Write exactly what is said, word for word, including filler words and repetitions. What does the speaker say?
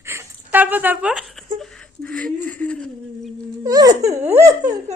তারপর তারপর।